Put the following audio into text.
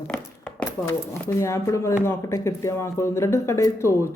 പാവം. അപ്പോൾ ഞാൻ എപ്പോഴും പറയും, നോക്കട്ടെ കിട്ടിയാൽ വാങ്ങിക്കോളൂ. ഒന്ന് രണ്ട് കടയിൽ ചോദിച്ചു.